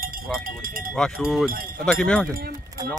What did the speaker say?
Borrachudo. É daqui mesmo, gente? Não.